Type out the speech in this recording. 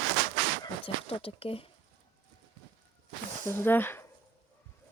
А це хто такий? ССД.